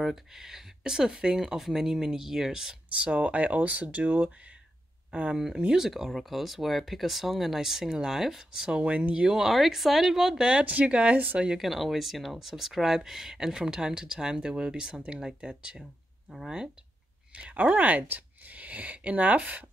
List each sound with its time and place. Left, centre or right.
0.0 s speech: centre
2.9 s speech: right
5.7 s speech: centre
8.7 s speech: right
9.3 s speech: centre
10.6 s speech: right
11.5 s speech: centre; by 15.8 s right
17.3 s speech: right